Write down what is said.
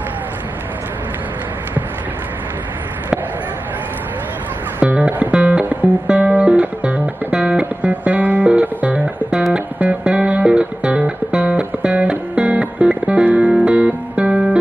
(no speech)